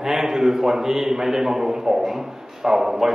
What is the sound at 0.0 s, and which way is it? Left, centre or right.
A man's voice, centre.